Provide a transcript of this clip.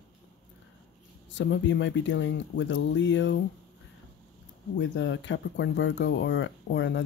Some of you might be dealing with a Leo, with a Capricorn, Virgo, or another.